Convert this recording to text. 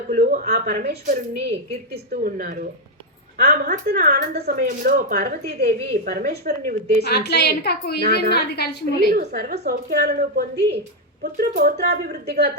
ఆ పరమేశ్వరుణ్ణి కీర్తిస్తూ ఉన్నారు. ఆ మహత్తర ఆనంద సమయంలో పార్వతీదేవి పరమేశ్వరుని ఉద్దేశించి, అట్లా వెనకకు ఇది అది కలిసి స్త్రీలు సర్వ సౌఖ్యాలను పొంది పుత్ర పౌత్రాభివృద్ధిగా.